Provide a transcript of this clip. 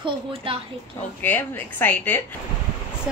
होता है. Okay, I'm excited.